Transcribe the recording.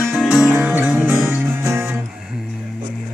(no speech)